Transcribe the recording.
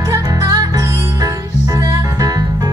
Ka Aisha.